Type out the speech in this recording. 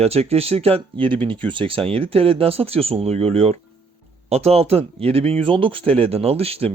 Gerçekleştirirken 7287 TL'den satışa sunuluyor görülüyor. Ata Altın 7119 TL'den alış işlemi.